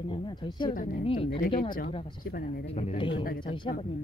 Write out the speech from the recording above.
왜냐면 저희 시아버님이 간경화로 돌아가셨어요. 집안에 내려겠죠. 네, 저희 시아버님.